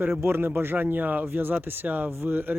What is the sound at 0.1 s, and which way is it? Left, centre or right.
Speech, right.